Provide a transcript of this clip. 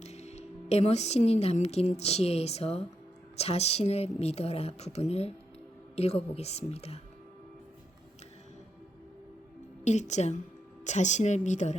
에머슨이 남긴 지혜에서 자신을 믿어라 부분을 읽어보겠습니다. 1장 자신을 믿어라.